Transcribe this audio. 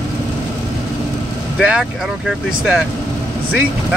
Dak, I don't care if they stack. Zeke, I